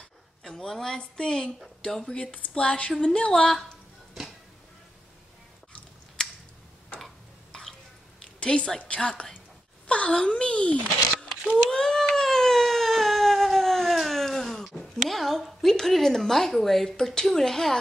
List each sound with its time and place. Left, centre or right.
0.4 s a woman's voice: centre
1.8 s a woman's voice: left
6.2 s camera: centre
8.4 s a woman's voice: left
11.7 s cat: centre
12.2 s a sound: centre
14.8 s a woman's voice: centre
16.9 s a woman's voice: centre